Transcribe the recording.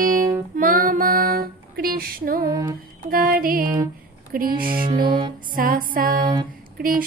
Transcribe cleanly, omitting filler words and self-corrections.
মামা কৃষ্ণ গারে কৃষ্ণ সাসা।